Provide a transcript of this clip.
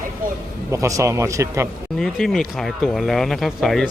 บขสหมอชิตครับนี้ที่มีขายตั๋วแล้วนะครับ สาย